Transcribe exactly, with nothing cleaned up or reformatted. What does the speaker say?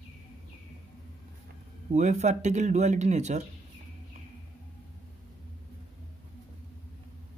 Wave particle duality nature.